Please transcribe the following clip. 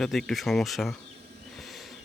একটু সমস্যা।